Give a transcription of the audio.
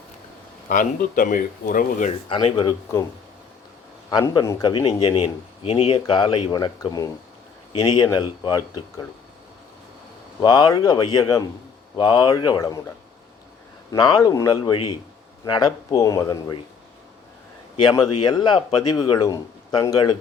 அன்பு தமிழ் உறவுகள் அனைவருக்கும் அன்பன் கவிநெஞ்சனின் இனிய காலை வணக்கமும் இனிய நல் வாழ்த்துக்களும். வாழ்க வையகம், வாழ்க வளமுடன். நாளும் நல்வழி நடப்போம் அதன் வழி. எமது எல்லா பதிவுகளும் தங்களுக்கு.